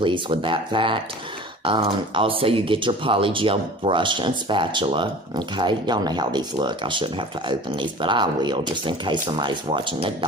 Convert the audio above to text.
Pleased with that fact. Also, you get your polygel brush and spatula, okay? Y'all know how these look. I shouldn't have to open these, but I will, just in case somebody's watching that